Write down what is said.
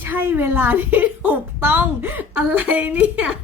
ใช่เวลาที่ถูกต้องอะไรเนี่ย